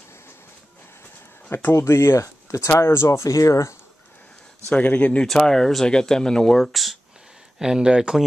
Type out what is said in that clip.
I pulled the tires off of here, so I got to get new tires. I got them in the works, and clean.